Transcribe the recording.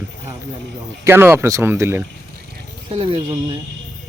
হ্যাঁ, 42 বছর। কেন আপনি শ্রম দিলেন? ছেলে মেয়ের জন্যে।